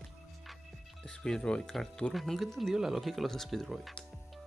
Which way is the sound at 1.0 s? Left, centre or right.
Centre.